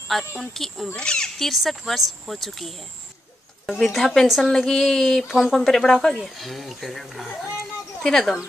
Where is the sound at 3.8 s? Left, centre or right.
Centre.